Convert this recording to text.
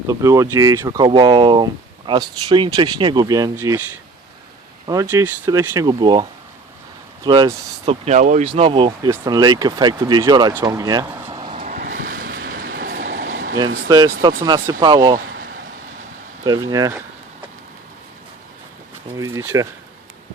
To było gdzieś około aż 3 incze śniegu, więc gdzieś, no gdzieś tyle śniegu było. Trochę stopniało i znowu jest ten lake effect, od jeziora ciągnie. Więc to jest to, co nasypało. Pewnie. No widzicie.